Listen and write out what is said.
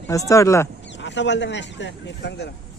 मस्त वाटला. असं बोलता नाही, नीट सांग जरा.